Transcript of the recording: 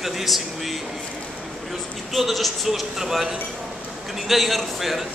Complicadíssimo e curioso. E todas as pessoas que trabalham, que ninguém a refere.